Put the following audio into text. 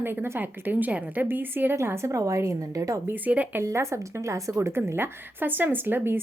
വന്നേക്കുന്ന ഫാക്കൽറ്റിയും ചേർന്നിട്ട് BCAയുടെ class provide ചെയ്യുന്നുണ്ട് കേട്ടോ. BCAയുടെ എല്ലാ സബ്ജക്റ്റും ക്ലാസ് കൊടുക്കുന്നില്ല. ഫസ്റ്റ് സെമസ്റ്ററിൽ.